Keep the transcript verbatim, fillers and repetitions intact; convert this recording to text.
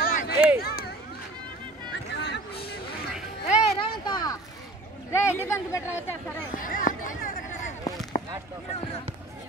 A రేవంత ray defence better వచ్చేస్తారే.